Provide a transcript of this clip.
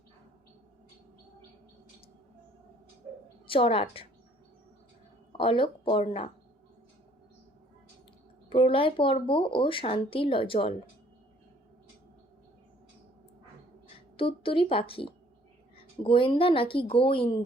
চরাট, অলোকপর্ণা। প্রলয় পর্ব ও শান্তি জল। তুত্তুরি পাখি, গোয়েন্দা নাকি গোয়েন্দা?